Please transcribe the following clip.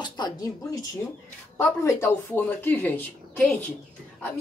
Tostadinho, bonitinho. Para aproveitar o forno aqui, gente, quente.